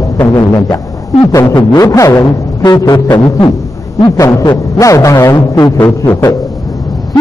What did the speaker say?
圣经里面讲，一种是犹太人追求神迹，一种是外邦人追求智慧。